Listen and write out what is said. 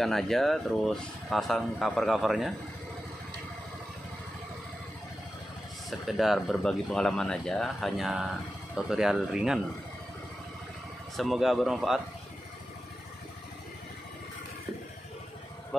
Aja terus pasang cover-covernya. Sekedar berbagi pengalaman aja, hanya tutorial ringan. Semoga bermanfaat.